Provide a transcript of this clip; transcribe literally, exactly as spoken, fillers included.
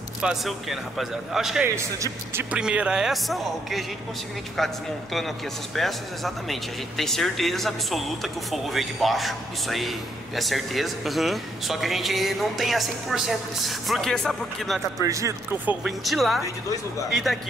Fazer o quê, né, rapaziada? Acho que é isso. De, de primeira essa. Ó, o que a gente conseguiu identificar desmontando aqui essas peças, exatamente. A gente tem certeza absoluta que o fogo veio de baixo. Isso aí é certeza. Uhum. Só que a gente não tem a cem por cento desse. Porque sabe por que nós tá perdido? Porque o fogo vem de lá. Veio de dois lugares. E daqui.